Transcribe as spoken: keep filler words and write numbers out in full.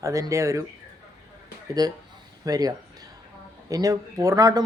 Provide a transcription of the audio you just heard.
അതിന്റെ ഒരു ഇത് വരിക. ഇനി പൂർണ്ണമായിട്ടും.